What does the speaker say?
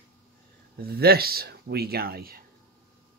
This wee guy.